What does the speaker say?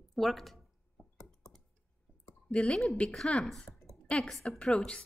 Worked. The limit becomes x approaches